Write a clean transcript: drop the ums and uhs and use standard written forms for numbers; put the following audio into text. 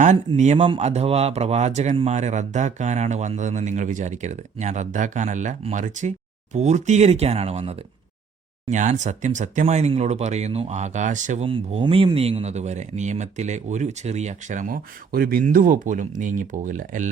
ഞാൻ നിയമം അഥവാ പ്രവാചകന്മാരെ റദ്ദാക്കാനാണ് വന്നതെന്ന് നിങ്ങൾ വിചാരിക്കരുത്. ഞാൻ റദ്ദാക്കാനല്ല, മറിച്ച് പൂർത്തീകരിക്കാനാണ് വന്നത്. ഞാൻ സത്യം സത്യമായി നിങ്ങളോട് പറയുന്നു, ആകാശവും ഭൂമിയും നീങ്ങുന്നതുവരെ നിയമത്തിലെ ഒരു ചെറിയ അക്ഷരമോ ഒരു ബിന്ദുവോ പോലും നീങ്ങിപ്പോകില്ല.